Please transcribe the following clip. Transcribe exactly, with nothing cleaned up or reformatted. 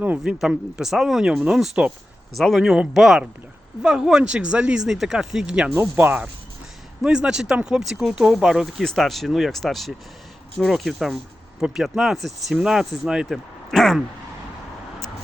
Ну, він там писало на ньому нон-стоп. Казало на нього бар, бля. Вагончик залізний, така фігня, ну бар. Ну і, значить, там хлопці коло того бару, такі старші, ну як старші, ну років там по п'ятнадцять, сімнадцять, знаєте.